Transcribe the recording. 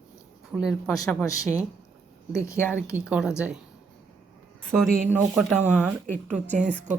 ফুলের পাশাপাশি দেখি আর কি করা যায়। সরি, নৌকাটা আমার একটু চেঞ্জ।